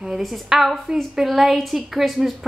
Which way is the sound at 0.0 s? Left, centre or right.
Centre.